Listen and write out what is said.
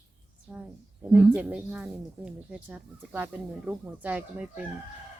ใช่แต่เลข7เลข5นี่หนูก็เห็นไม่ค่อยชัด มันจะกลายเป็นเหมือนรูปหัวใจก็ไม่เป็น